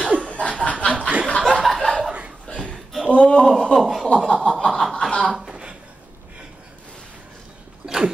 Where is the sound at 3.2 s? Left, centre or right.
Left.